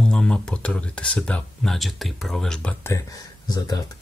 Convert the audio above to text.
Potrudite se da nađete i provežbate zadatke.